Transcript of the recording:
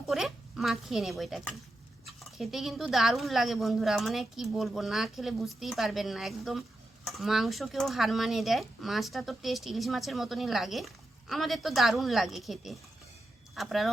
করে মাখিয়ে নেব এটাকে। খেতে কিন্তু দারুণ লাগে বন্ধুরা, মানে কি বলবো, না খেলে বুঝতেই পারবেন না, একদম মাংসকেও হার মানিয়ে দেয়। মাছটা তো টেস্ট ইলিশ মাছের মতনই লাগে, আমাদের তো দারুণ লাগে খেতে। আপনারা।